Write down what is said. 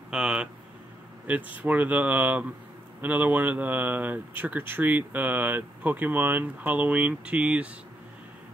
It's one of the another one of the trick or treat Pokemon Halloween tees.